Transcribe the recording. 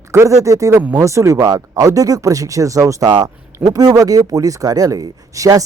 कर्जत येथील महसूल विभाग, औद्योगिक प्रशिक्षण संस्था, उपविभागीय पोलीस कार्यालय, शासकीय.